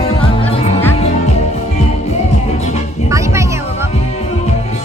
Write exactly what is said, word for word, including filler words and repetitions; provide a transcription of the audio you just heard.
한번 발라보겠습니다. 많이 빨개요, 그거.